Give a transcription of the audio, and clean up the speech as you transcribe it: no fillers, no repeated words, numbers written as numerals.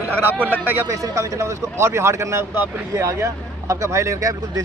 अगर आपको लगता है कि आप ऐसे भी काम नहीं चलना, तो इसको और भी हार्ड करना है, तो आपके लिए ये आ गया आपका भाई लेकर के आया बिल्कुल।